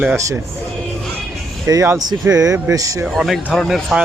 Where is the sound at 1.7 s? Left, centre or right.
Right.